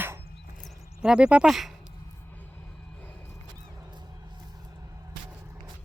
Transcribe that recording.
Grabe, Papa.